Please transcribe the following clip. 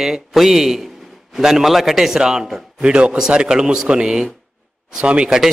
పోయి దాన్ని మళ్ళా కట్టేసిరా అంటాడు. వీడు ఒక్కసారి కళ్ళు మూసుకొని, స్వామి కట్టేసి.